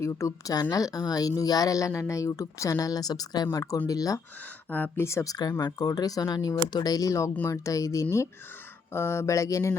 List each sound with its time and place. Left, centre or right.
0.0 s speech: left
4.9 s speech: left
5.2 s speech: left
8.9 s speech: left